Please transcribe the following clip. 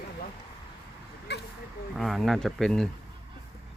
น่าจะเป็น